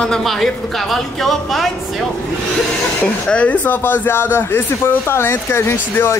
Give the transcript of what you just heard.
Na marreta do cavalo, que é o pai do céu. É isso, rapaziada. Esse foi o talento que a gente deu aqui.